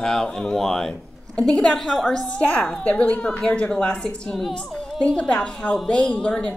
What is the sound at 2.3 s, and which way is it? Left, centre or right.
A woman's voice, centre.